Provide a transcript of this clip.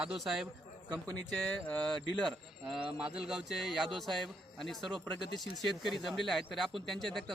यादव साहेब, कंपनीचे डीलर माजलगावचे यादव साहेब आणि सर्व प्रगतिशील शेतकरी जमलेले आहेत. तर आपण त्यांच्या देखता.